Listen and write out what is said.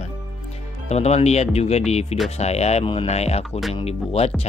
Teman-teman lihat juga di video saya mengenai akun yang dibuat,